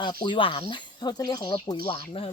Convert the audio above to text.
ปุ๋ยหวาน เขาจะเรียกของเราปุ๋ยหวานนะคะ